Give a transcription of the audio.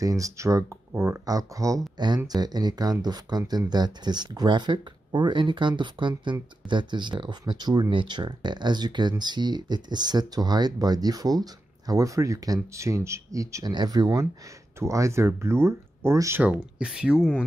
Contains drug or alcohol, and any kind of content that is graphic or any kind of content that is of mature nature. As you can see, it is set to hide by default. However, you can change each and every one to either blur or show. If you want